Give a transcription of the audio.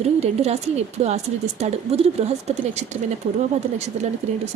రెండు రాశులను ఎప్పుడూ ఆశీర్వదిస్తాడు. బుధుడు బృహస్పతి నక్షత్రమైన పూర్వభాద్ర నక్షత్రంలోనికి 2